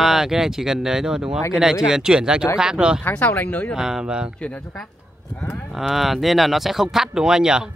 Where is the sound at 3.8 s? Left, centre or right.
Centre.